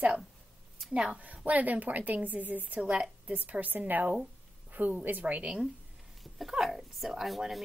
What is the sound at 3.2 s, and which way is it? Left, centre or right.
A woman's voice, right.